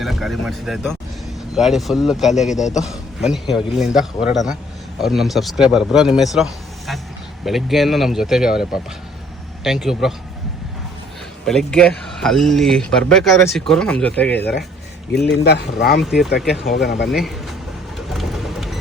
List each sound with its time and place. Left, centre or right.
0.0 s a man's voice: centre
11.4 s a man's voice: centre
15.4 s speech: left
16.4 s a man's voice: centre
16.8 s speech: left
17.1 s a man's voice: centre
17.9 s vehicle: centre